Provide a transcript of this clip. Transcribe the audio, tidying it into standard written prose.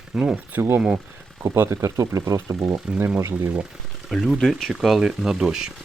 Ну, в цілому копати картоплю просто було неможливо. Люди чекали на дощ.